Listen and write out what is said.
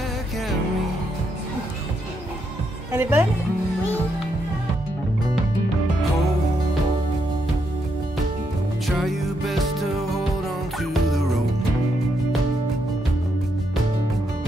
Elle est bonne? Oui. Try your best to hold on to the rope.